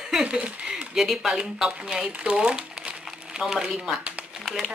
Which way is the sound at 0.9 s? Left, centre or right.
Centre.